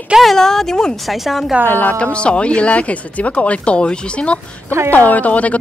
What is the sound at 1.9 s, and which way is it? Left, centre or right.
Speech, left.